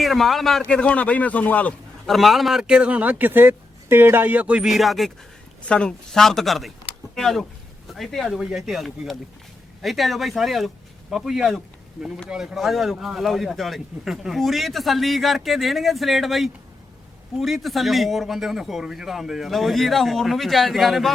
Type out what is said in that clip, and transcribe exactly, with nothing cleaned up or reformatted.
ਰਮਾਲ ਮਾਰ ਕੇ ਦਿਖਾਉਣਾ ਬਾਈ ਮੈਂ ਤੁਹਾਨੂੰ, ਆ ਲਓ ਰਮਾਲ ਮਾਰ ਕੇ ਦਿਖਾਉਣਾ, ਕਿਸੇ ਤੇੜ ਆਈ ਆ ਕੋਈ ਵੀਰ ਆ ਕੇ ਸਾਨੂੰ ਸਾਬਤ ਕਰ ਦੇ। ਆ ਜਾਓ ਇੱਥੇ, ਆ ਜਾਓ ਬਾਈ, ਇੱਥੇ ਆ ਜਾਓ, ਕੋਈ ਗੱਲ ਨਹੀਂ, ਇੱਥੇ ਆ ਜਾਓ ਬਾਈ, ਸਾਰੇ ਆ ਜਾਓ, ਬਾਪੂ ਜੀ ਆ ਜਾਓ। ਮੈਨੂੰ ਵਿਚਾਲੇ ਖੜਾ। ਆ ਜਾਓ, ਆ ਜਾਓ, ਲਓ ਜੀ ਵਿਚਾਲੇ। ਪੂਰੀ ਤਸੱਲੀ ਕਰਕੇ ਦੇਣਗੇ ਸਲੇਟ ਬਾਈ, ਪੂਰੀ ਤਸੱਲੀ। ਹੋਰ ਬੰਦੇ ਹੁੰਦੇ ਹੋਰ ਵੀ ਚੜਾਉਂਦੇ ਯਾਰ। ਲਓ ਜੀ, ਇਹਦਾ ਹੋਰ ਨੂੰ ਵੀ ਚੈਲੰਜ ਕਰਨੇ।